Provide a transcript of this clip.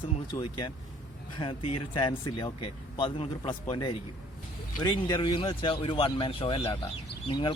നമുക്ക് ചോദിക്കാൻ തീരെ ചാൻസ് ഇല്ല. ഓക്കെ, അപ്പോൾ അത് നിങ്ങൾക്കൊരു പ്ലസ് പോയിന്റ് ആയിരിക്കും. ഒരു ഇന്റർവ്യൂ എന്ന് വെച്ചാൽ ഒരു one man show അല്ല കേട്ടോ. നിങ്ങൾ.